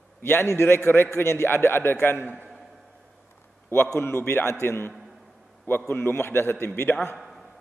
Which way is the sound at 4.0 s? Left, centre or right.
Left.